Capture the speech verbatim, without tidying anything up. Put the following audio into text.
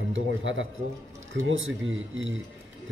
감동을 받았고 그 모습이 이.